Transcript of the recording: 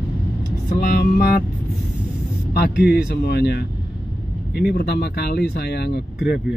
Selamat pagi semuanya. Ini pertama kali saya nge-grab ya.